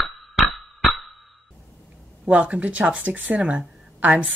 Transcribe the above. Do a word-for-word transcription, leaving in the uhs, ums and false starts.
Welcome to Chopstick Cinema. I'm